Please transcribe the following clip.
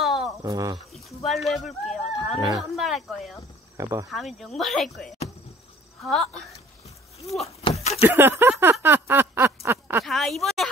어. 이 두 발로 해볼게요. 다음에 네. 한 발 할 거예요. 해봐. 다음에 영발 할 거예요. 어? 우와. 자, 이번에.